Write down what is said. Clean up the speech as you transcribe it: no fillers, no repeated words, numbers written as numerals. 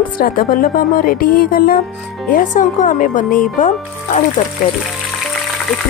ରାଧାବଲ୍ଲଭ ଆମ ରେଡ଼ି ହେଇଗଲା। ଏହା ସାଙ୍ଗକୁ ଆମେ ବନେଇବା ଆଳୁ ତରକାରୀ। ଏଠି।